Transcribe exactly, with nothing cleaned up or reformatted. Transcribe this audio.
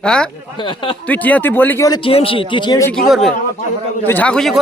হ্যাঁ, তুই টি- তুই বললি কি বলে টিএমসি, তুই টিএমসি কি করবে? তুই যা খুশি।